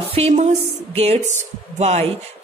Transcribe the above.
Famous gates by.